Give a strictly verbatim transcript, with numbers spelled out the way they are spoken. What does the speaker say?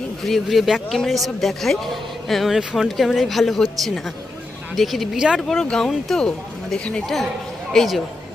ঘুরিয়ে ঘুরিয়ে ব্যাক ক্যামেরায় সব দেখায়, মানে ফ্রন্ট ক্যামেরায় ভালো হচ্ছে না। দেখি, বিরাট বড় গাউন তো আমাদের এখানে এটা। এই যে।